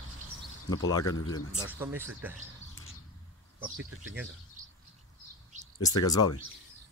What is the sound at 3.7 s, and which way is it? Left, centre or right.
Speech, right.